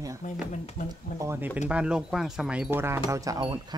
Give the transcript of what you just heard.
ไม่มัน อ๋อนี่เป็นบ้านโล่งกว้างสมัยโบราณเราจะเอาข้าง